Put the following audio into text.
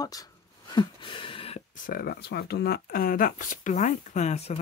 So that's why I've done that. That's blank there, so